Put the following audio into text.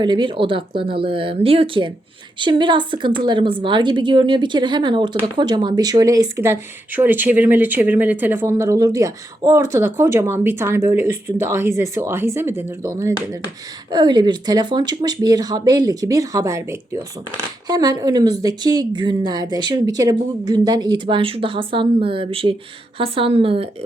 Bir odaklanalım. Diyor ki şimdi biraz sıkıntılarımız var gibi görünüyor. Bir kere hemen ortada kocaman bir şöyle eskiden şöyle çevirmeli çevirmeli telefonlar olurdu ya. Ortada kocaman bir tane böyle üstünde ahizesi, o ahize mi denirdi ona, ne denirdi? Öyle bir telefon çıkmış, belli ki bir haber bekliyorsun. Hemen önümüzdeki günlerde. Şimdi bir kere bu günden itibaren şurada Hasan mı bir şey, Hasan mı?